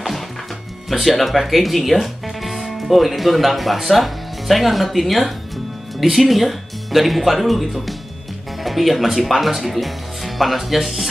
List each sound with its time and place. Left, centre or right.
0.8 s speech: centre